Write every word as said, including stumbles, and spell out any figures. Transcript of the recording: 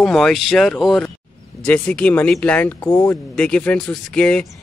Moisture और जैसे कि मनी प्लांट को देखिए फ्रेंड्स, उसके।